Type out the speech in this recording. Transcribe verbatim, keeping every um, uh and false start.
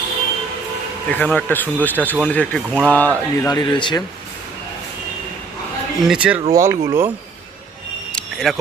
এখানেও একটা সুন্দর স্ট্যাচু বানিয়েছে, একটি ঘোড়া নিয়ে দাঁড়িয়ে রয়েছে। নিচের রোয়ালগুলো এরকম।